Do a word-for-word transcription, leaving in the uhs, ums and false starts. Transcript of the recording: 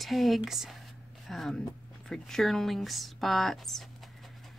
Tags um, for journaling spots.